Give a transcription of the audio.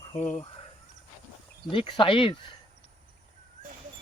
हो, big size.